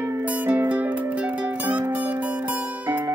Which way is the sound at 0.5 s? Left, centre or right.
Centre.